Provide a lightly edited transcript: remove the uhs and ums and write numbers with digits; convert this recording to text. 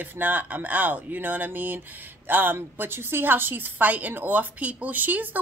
If not, I'm out. You know what I mean? But you see how she's fighting off people? She's the